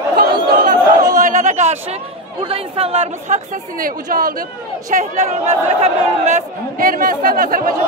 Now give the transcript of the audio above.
Tovuzda olan son olaylara qarşı burada insanlarımız haqq səsini ucaldıb, şəhidlər ölməz, vətən bölünməz, Ermənistan Azərbaycan.